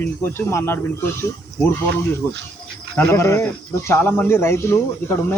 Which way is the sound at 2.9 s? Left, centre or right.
Left.